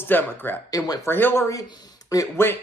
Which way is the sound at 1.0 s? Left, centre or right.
Left.